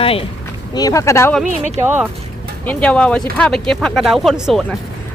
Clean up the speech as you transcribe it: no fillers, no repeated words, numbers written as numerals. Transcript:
นี่ผักกระเดาก็มีไหมจอเห็นจะว่าว่าสิพาไปเก็บผักกระเดาคนโสดนะ